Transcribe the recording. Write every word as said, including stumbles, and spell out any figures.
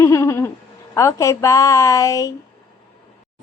Okay, bye.